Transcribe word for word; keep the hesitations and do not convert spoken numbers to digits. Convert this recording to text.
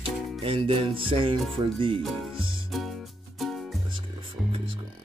And then same for these. Let's get a focus going.